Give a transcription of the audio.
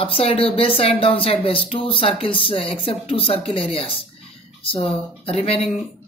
Upside base and downside base, two circles except two circle areas. So remaining.